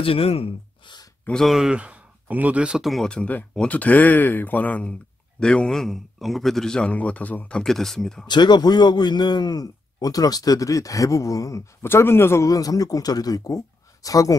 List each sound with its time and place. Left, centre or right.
1.3 s speech: centre
2.8 s speech: centre
3.1 s a man's voice: centre
8.3 s a man's voice: left
11.8 s a man's voice: left
12.4 s a man's voice: left